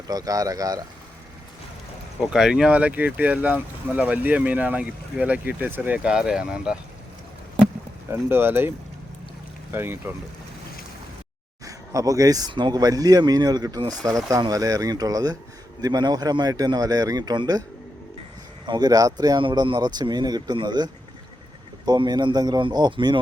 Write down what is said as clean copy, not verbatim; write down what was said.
കേട്ടോ, കാര കാര. ഇപ്പോൾ കഴിഞ്ഞ വലയ്ക്ക് കിട്ടിയെല്ലാം നല്ല വലിയ മീനാണെങ്കിൽ ഈ വലയ്ക്ക് കിട്ടിയ ചെറിയ കാരയാണ് കേട്ടോ. രണ്ട് വലയും കഴിഞ്ഞിട്ടുണ്ട്. അപ്പോൾ ഗൈസ്, നമുക്ക് വലിയ മീനുകൾ കിട്ടുന്ന സ്ഥലത്താണ് വല ഇറങ്ങിയിട്ടുള്ളത്. അതിമനോഹരമായിട്ട് തന്നെ വല ഇറങ്ങിയിട്ടുണ്ട്. നമുക്ക് രാത്രിയാണ് ഇവിടെ നിറച്ച് മീൻ കിട്ടുന്നത്. ഇപ്പോൾ മീനെന്തെങ്കിലും ഉണ്ടോ? ഓ, മീൻ.